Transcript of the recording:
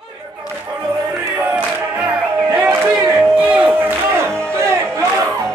Llega Tigre, 1, 2, 3, 4.